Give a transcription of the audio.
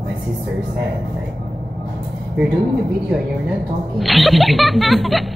My sister said, like, "You're doing a video and you're not talking."